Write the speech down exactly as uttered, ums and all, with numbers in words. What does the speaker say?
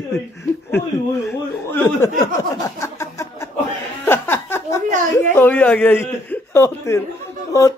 ओए ओए ओए ओए। वो भी आ गया। वो भी आ गया जी। ओ तेरे ओ।